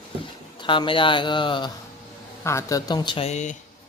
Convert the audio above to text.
ถ้าไม่ได้ก็ อาจจะต้องใช้